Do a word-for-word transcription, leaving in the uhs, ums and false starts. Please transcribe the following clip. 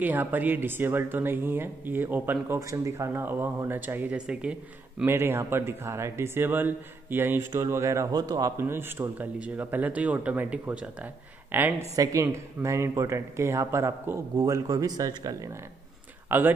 कि यहाँ पर ये डिसेबल तो नहीं है, ये ओपन का ऑप्शन दिखाना हुआ होना चाहिए, जैसे कि मेरे यहाँ पर दिखा रहा है। डिसेबल या इंस्टॉल वगैरह हो तो आप इन्हें इंस्टॉल कर लीजिएगा, पहले तो ये ऑटोमेटिक हो जाता है। And second main important कि यहाँ पर आपको गूगल को भी सर्च कर लेना है। अगर।